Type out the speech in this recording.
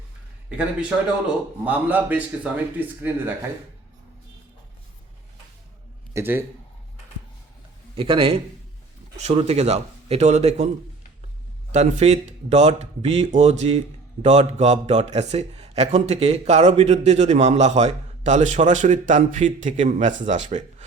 এখানে বিষয়টা হলো মামলা বেশ কিছু, আমি একটু স্ক্রিনে দেখাই। এই যে এখানে শুরু থেকে যাও, এটা হলো দেখুন tanfeedh.bog.gov.sa। এখন থেকে কারো বিরুদ্ধে যদি মামলা হয় তাহলে সরাসরি তানফিদ থেকে মেসেজ আসবে।